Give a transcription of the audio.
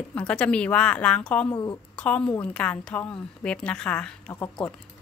มันก็จะมีว่าล้างข้อมูลการท่องเว็บนะคะเราก็กด